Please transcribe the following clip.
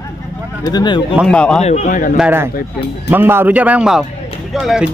บังบ่าวอ๋อได้ได้ บังบ่าว สุดยอดไหมบังบ่าว สุดยอดเลย.